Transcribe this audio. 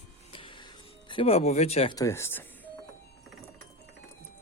Chyba, bo wiecie, jak to jest.